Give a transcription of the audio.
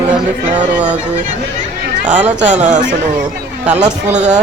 చూడండి, flower vase చాలా చాలా అసలు కలర్ఫుల్గా.